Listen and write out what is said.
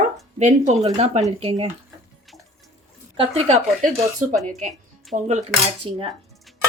வெண்பொங்கல் தான் பண்ணியிருக்கேங்க. கத்திரிக்காய் போட்டு கொசு பண்ணியிருக்கேன் பொங்கலுக்கு மேட்சிங்காக.